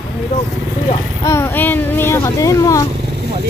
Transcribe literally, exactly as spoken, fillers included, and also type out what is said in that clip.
Ờ em mẹ họ tới mua.